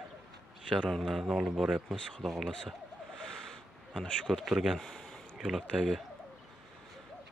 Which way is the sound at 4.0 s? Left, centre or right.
Centre.